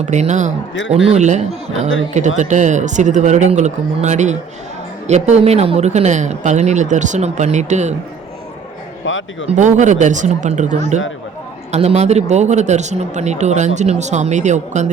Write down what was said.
அப்படின்னா ஒன்றும் இல்லை, கிட்டத்தட்ட சிறிது வருடங்களுக்கு முன்னாடி எப்போவுமே நான் முருகனை பழனியில் தரிசனம் பண்ணிவிட்டு போகரை தரிசனம் பண்ணுறது உண்டு. அந்த மாதிரி போகரை தரிசனம் பண்ணிவிட்டு ஒரு 5 நிமிஷம் அமைதியாக உட்காந்து.